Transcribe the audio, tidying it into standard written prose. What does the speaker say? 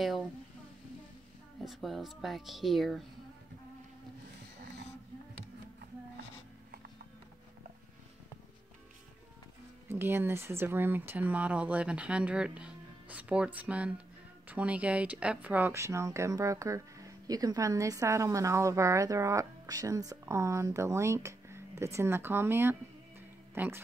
As well as back here. Again, this is a Remington Model 1100 Sportsman 20 gauge up for auction on Gunbroker. You can find this item and all of our other auctions on the link that's in the comment. Thanks.